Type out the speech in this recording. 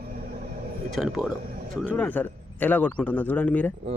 చనిపోవడం. చూడండి సార్ ఎలా కొట్టుకుంటుందో చూడండి మీరే.